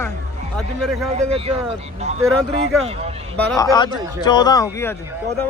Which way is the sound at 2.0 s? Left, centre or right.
Centre.